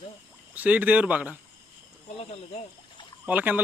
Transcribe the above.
ସେଇଠି దేవురు బాకడ వాళ్ళ కింద.